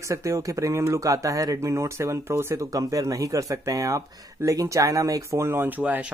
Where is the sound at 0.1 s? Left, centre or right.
Right.